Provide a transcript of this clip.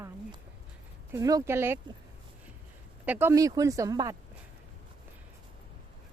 ถึงลูกจะเล็ก แต่ก็มีคุณสมบัติ